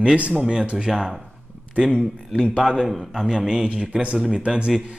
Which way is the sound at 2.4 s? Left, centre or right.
Centre.